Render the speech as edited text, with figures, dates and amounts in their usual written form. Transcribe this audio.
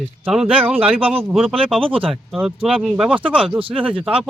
তাহলে দেখ এখন গাড়ি পাবো ভোরবেলায় পাবো কোথায়, তোরা ব্যবস্থা কর, তো সিরিয়াস আছে। তারপর।